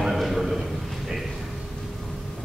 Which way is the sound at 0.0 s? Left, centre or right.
Centre.